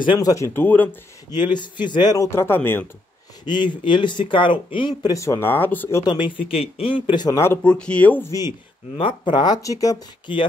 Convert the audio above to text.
Fizemos a tintura e eles fizeram o tratamento. E eles ficaram impressionados, eu também fiquei impressionado porque eu vi na prática que